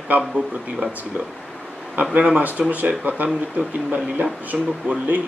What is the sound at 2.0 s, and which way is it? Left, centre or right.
Speech, right.